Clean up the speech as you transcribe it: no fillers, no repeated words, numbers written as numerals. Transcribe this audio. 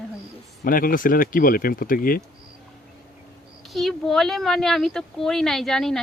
হয়ে গেছে। মানে এখনকার ছেলেরা কি বলে প্রেম করতে গিয়ে? কি বলে মানে আমি তো করি নাই, জানি না।